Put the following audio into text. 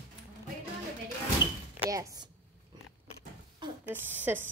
Are you doing a video? Yes. This is.